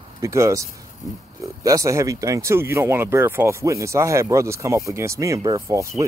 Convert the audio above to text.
Because that's a heavy thing too. You don't want to bear false witness. I had brothers come up against me and bear false witness.